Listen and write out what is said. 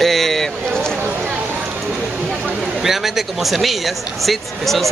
Primeramente como semillas, seeds, que son